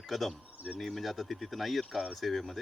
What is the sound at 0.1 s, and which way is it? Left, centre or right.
Speech, centre.